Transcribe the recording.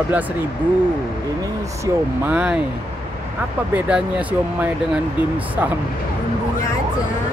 15.000. Ini siomay. Apa bedanya siomay dengan dimsum? Bumbunya aja.